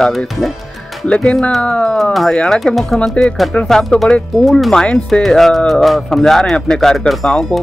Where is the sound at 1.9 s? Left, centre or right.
Centre.